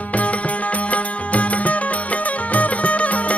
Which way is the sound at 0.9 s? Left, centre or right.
Left.